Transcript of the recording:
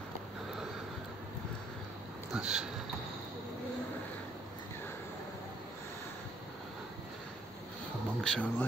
That's for monks only.